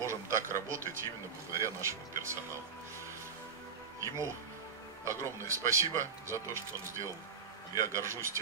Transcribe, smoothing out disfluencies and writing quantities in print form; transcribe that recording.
Можем так работать именно благодаря нашему персоналу. Ему огромное спасибо за то, что он сделал. Я горжусь тем,